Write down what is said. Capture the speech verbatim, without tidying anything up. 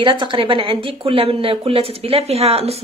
تقريبا عندي كل من كل تتبيله فيها نص.